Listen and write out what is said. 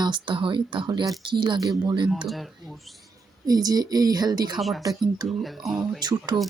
নাস্তা হয়, তাহলে আর কি লাগে বলেন তো? এই যে এই হেলদি খাবারটা কিন্তু ছোট।